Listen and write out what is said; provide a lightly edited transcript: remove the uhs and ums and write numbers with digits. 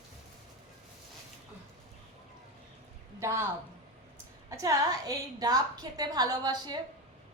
ডাব। আচ্ছা, এই ডাব খেতে ভালোবাসে।